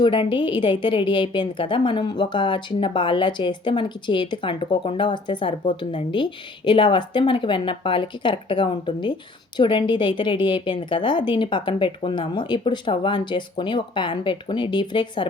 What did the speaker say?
చూడండి, ఇదైతే రెడీ అయిపోయింది కదా. మనం ఒక చిన్న బాల్లా చేస్తే మనకి చేతికి అంటుకోకుండా వస్తే సరిపోతుందండి. ఇలా వస్తే మనకి వెన్నపాలకి కరెక్ట్గా ఉంటుంది. చూడండి, ఇదైతే రెడీ అయిపోయింది కదా. దీన్ని పక్కన పెట్టుకుందాము. ఇప్పుడు స్టవ్ ఆన్ చేసుకుని ఒక ప్యాన్ పెట్టుకుని డీప్ ఫ్రైకి.